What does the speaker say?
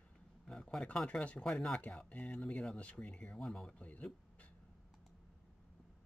Quite a contrast and quite a knockout. And let me get it on the screen here. One moment, please. Oop.